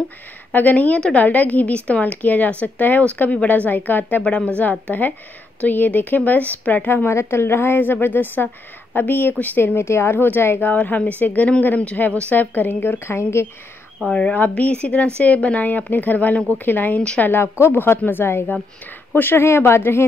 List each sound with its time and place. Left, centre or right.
0.5 s a woman's voice: left
4.2 s a woman's voice: centre
7.1 s a woman's voice: left
9.8 s a woman's voice: left
14.0 s a woman's voice: centre; by 20.1 s left